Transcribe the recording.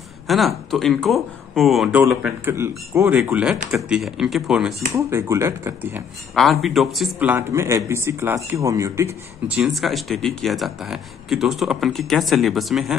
है ना, तो इनको डेवलपमेंट को रेगुलेट करती है, इनके फॉर्मेशन को रेगुलेट करती है। आरबीडोप्सिस प्लांट में एबीसी क्लास के होम्योटिक जीन्स का स्टडी किया जाता है। कि दोस्तों अपन के क्या सिलेबस में है।